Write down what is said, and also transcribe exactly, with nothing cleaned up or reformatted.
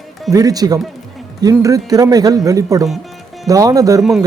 விருச்சிகம், இன்று திறமைகள் வெளிப்படும். தான தர்மங்கள்.